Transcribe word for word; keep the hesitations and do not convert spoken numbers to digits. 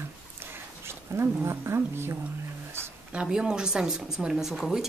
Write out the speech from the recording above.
Чтобы она была объемная у нас. Объем мы уже сами смотрим, насколько вытянут.